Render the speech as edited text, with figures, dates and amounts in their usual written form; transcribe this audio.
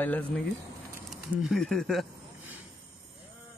নাকি?